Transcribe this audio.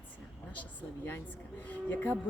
Наша слав'янська, яка.